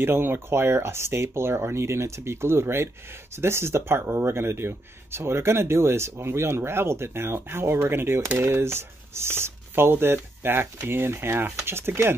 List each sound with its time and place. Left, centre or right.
0.0 s speech: right